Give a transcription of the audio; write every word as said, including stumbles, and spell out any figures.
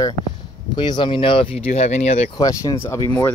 Please let me know if you do have any other questions. I'll be more than